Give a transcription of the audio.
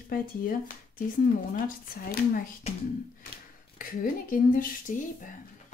Bei dir diesen Monat zeigen möchten. Königin der Stäbe.